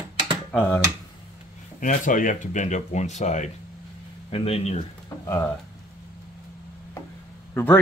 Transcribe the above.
And that's all you have to bend up one side. And then you're very